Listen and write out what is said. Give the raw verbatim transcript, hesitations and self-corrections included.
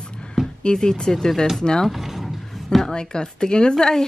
Easy to do this, no? Not like a sticking. Because I